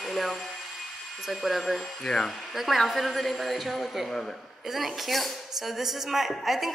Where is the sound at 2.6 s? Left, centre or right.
Centre.